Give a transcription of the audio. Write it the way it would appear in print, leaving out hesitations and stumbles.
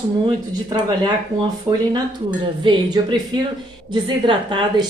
Muito de trabalhar com a folha in natura, verde. Eu prefiro desidratada.